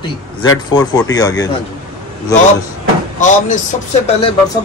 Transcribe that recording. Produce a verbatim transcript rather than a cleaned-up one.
Z four forty आ गया। हाँ जी। जबरदस्त। आपने सबसे पहले व्हाट्सएप।